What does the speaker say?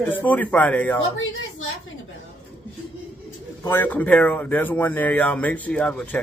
It's Foodie Friday, y'all. What were you guys laughing about? Pollo Campero, if there's one there, y'all, make sure y'all go check.